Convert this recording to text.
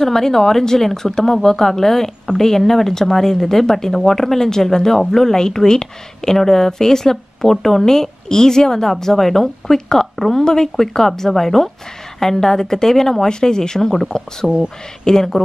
சொன்ன மாதிரி இந்த ஆரஞ்சு ஜெல் எனக்கு சுத்தமாக ஒர்க் ஆகலை, அப்படியே எண்ணெய் வடிஞ்ச மாதிரி இருந்தது. பட் இந்த வாட்டர்மெலன் ஜெல் வந்து அவ்வளோ லைட் வெயிட், என்னோடய ஃபேஸில் போட்டோன்னே ஈஸியாக வந்து அப்சர்வ் ஆகிடும், குவிக்காக, ரொம்பவே குவிக்காக அப்சர்வ் ஆகிடும். அண்ட் அதுக்கு தேவையான மாய்ஸ்சரைசேஷனும் கொடுக்கும். ஸோ இது எனக்கு.